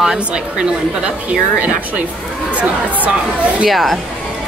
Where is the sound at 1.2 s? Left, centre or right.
Right.